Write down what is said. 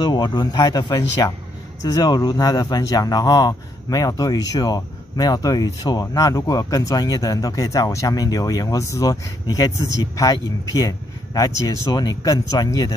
是我轮胎的分享，这是我轮胎的分享，然后没有对与错，没有对与错。那如果有更专业的人，都可以在我下面留言，或是说你可以自己拍影片来解说你更专业的。